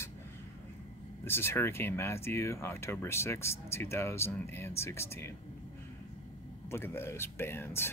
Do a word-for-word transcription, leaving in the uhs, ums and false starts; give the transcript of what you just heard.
This is Hurricane Matthew, October sixth, two thousand sixteen. Look at those bands.